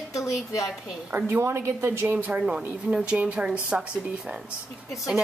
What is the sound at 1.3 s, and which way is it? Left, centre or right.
Speech, right.